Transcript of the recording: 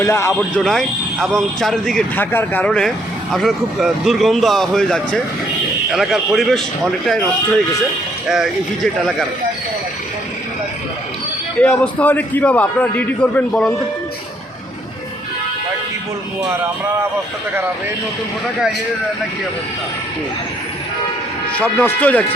ময়লা আবর্জনায় এবং চারিদিকে ঢাকার কারণে আসলে খুব দুর্গন্ধ হয়ে যাচ্ছে। এলাকার পরিবেশ অনেকটাই নষ্ট হয়ে গেছে ইপিজেড এলাকার। এই অবস্থা হলে কীভাবে আপনারা ডিউটি করবেন বলেন তো? ভাই, কি বলবো আর, আমরা অবস্থা তো খারাপ। এই নতুন পোশাক আইনে না কি অবস্থা, সব নষ্ট হয়ে যাচ্ছে।